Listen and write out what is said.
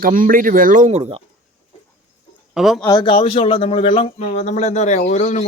Complete വെള്ളവും കൊടുക്കാം. അപ്പം അതൊക്കെ ആവശ്യമുള്ള നമ്മൾ വെള്ളം, നമ്മളെന്താ പറയുക, ഓരോന്നിനും.